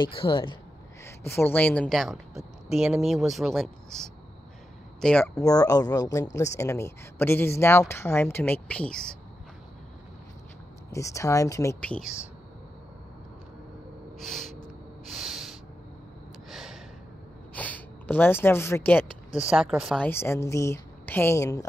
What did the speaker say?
Could before laying them down, but the enemy was relentless. They were a relentless enemy, but it is now time to make peace. It is time to make peace. But let us never forget the sacrifice and the pain.